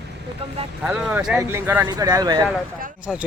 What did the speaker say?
Welcome back. હાલો, હવે cycling કરવા નીકળે. હાલ ભાઈ. ચાલો.